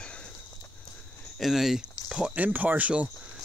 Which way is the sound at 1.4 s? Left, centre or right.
Centre.